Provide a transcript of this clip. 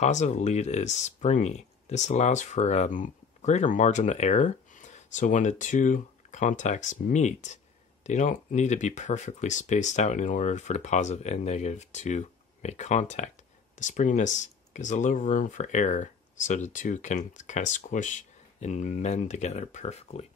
Positive lead is springy. This allows for a greater margin of error, so when the two contacts meet, they don't need to be perfectly spaced out in order for the positive and negative to make contact. The springiness gives a little room for error, so the two can kind of squish and mend together perfectly.